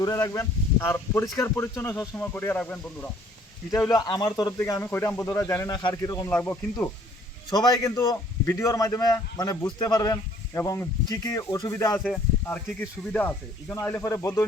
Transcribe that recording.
দূরে রাখবেন আর পরিষ্কার পরিচ্ছন্ন সবসময় করিয়া রাখবেন বন্ধুরা। এটা হইলো আমার তরফ থেকে আমি কইরাম বন্ধুরা, জানি না কার কীরকম লাগবো, কিন্তু সবাই কিন্তু ভিডিওর মাধ্যমে মানে বুঝতে পারবেন এবং কি কি অসুবিধা আছে আর কি কি সুবিধা আছে। এখানে আইলে পরে বদ্ধ।